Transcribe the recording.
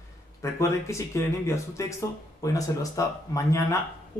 Recuerden que si quieren enviar su texto, pueden hacerlo hasta mañana.